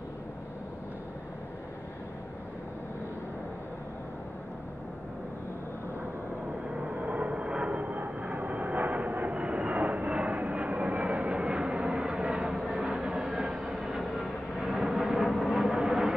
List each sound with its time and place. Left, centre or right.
6.7 s vehicle: right
13.6 s vehicle: centre
13.8 s vehicle: centre
14.7 s a sound: centre